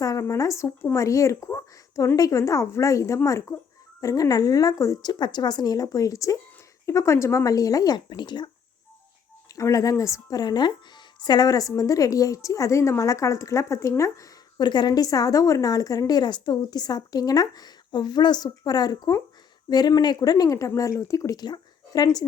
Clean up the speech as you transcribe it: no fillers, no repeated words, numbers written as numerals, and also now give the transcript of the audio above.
Soup மாதிரியே இருக்கும். தொண்டைக்கு வந்து அவ்வளோ இதமாக இருக்கும். பாருங்கள், நல்லா கொதித்து பச்சை வாசனையெல்லாம் போயிடுச்சு. இப்போ கொஞ்சமாக மல்லியெல்லாம் ஆட் பண்ணிக்கலாம். அவ்வளோதாங்க, சூப்பரான செலவு ரசம் வந்து ரெடி ஆயிடுச்சு. அது இந்த மழை காலத்துக்கெல்லாம் பார்த்திங்கன்னா ஒரு கரண்டி சாதம் ஒரு 4 கரண்டி ரசத்தை ஊற்றி சாப்பிட்டிங்கன்னா அவ்வளோ சூப்பராக இருக்கும். வெறுமனே கூட நீங்கள் டம்ளரில் ஊற்றி குடிக்கலாம். ஃப்ரெண்ட்ஸ்.